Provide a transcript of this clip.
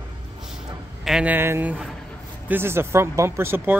And then this is a front bumper support.